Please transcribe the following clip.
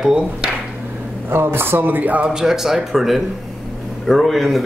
Of some of the objects I printed. Earlier in the